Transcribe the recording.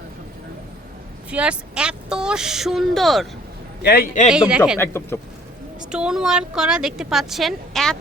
Viewers, এত সুন্দর। এই একদম চুপ, একদম চুপ। স্টোন ওয়ার্ক করা দেখতে পাচ্ছেন।